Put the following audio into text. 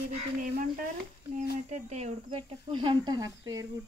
వీటిని ఏమంటారు? మేమైతే దేవుడికి పెట్టే పూలు అంటారు, నాకు పేరు.